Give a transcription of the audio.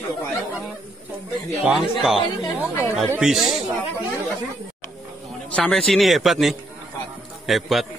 Langka. Habis. Sampai sini hebat nih. Hebat.